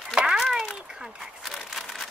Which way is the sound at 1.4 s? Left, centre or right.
Centre.